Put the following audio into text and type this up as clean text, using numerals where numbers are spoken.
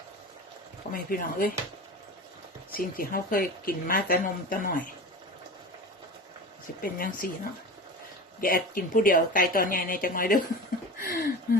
พ่อแม่พี่น้องเอ้ย สิ่งที่เขาเคยกินมาแต่นมแต่หน่อย สิเป็นยังสี่เนาะ เดี๋ยวแอดกินผู้เดียวไก่ตอนใหญ่ในจังน้อยเด้อ